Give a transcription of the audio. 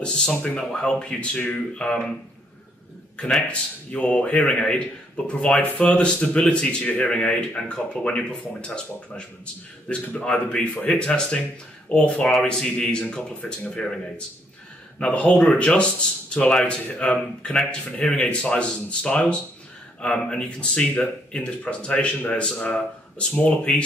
This is something that will help you to connect your hearing aid, but provide further stability to your hearing aid and coupler when you're performing test box measurements. This could either be for hit testing or for RECDs and coupler fitting of hearing aids. Now the holder adjusts to allow you to connect different hearing aid sizes and styles. And you can see that in this presentation there's a smaller piece.